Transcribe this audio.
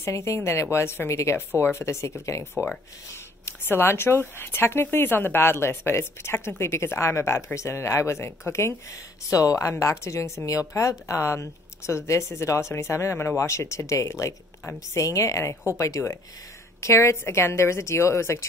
Anything than it was for me to get 4 for the sake of getting 4. Cilantro technically is on the bad list, but it's technically because I'm a bad person and I wasn't cooking. So I'm back to doing some meal prep. So this is $1.77. I'm going to wash it today. Like, I'm saying it and I hope I do it. Carrots, again, there was a deal. It was like